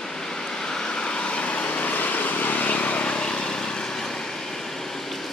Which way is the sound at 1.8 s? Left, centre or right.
Left.